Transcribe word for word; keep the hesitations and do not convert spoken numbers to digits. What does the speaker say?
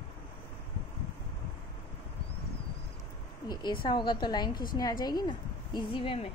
ये ऐसा होगा तो लाइन खींचने आ जाएगी ना इजी वे में।